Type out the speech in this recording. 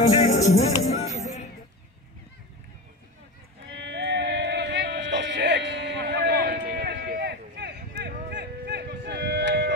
Let's go six.